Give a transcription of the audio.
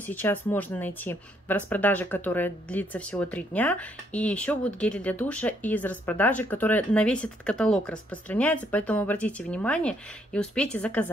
Сейчас можно найти в распродаже, которая длится всего 3 дня. И еще будут гели для душа из распродажи, которая на весь этот каталог распространяется. Поэтому обратите внимание и успейте заказать.